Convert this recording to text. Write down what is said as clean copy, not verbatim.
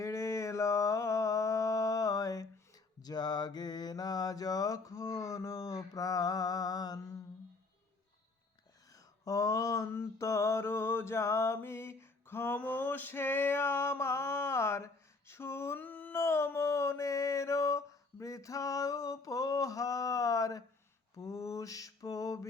লয়, জাগে না যখন প্রাণ। অন্তর জামি ক্ষমসে আমার, শূন্য মনের বৃথা উপহার। পুষ্প।